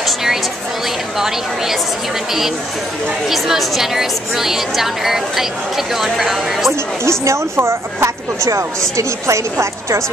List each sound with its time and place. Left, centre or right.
0.0 s a sound: centre
1.1 s a woman's voice: centre
3.3 s a woman's voice: centre
7.1 s a woman's voice: right